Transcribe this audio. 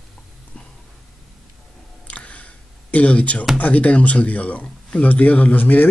Y lo dicho, aquí tenemos el diodo. Los diodos los mide.